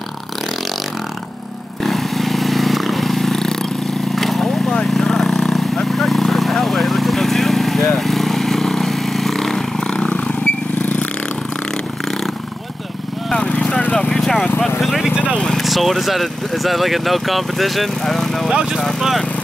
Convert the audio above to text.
Oh my gosh. I forgot you turned that way. Look at the two. Yeah. What the fuck? You started off new challenge, because we already did that one. So what is that? Is that like a no competition? I don't know. That was just for fun.